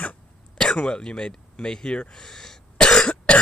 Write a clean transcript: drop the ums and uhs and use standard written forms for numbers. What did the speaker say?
Well, you may hear.